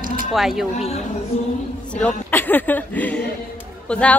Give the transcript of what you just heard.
ຄວາຍຢູ່ພີ້ ຊິຫຼົບ ຜູ້ສາວ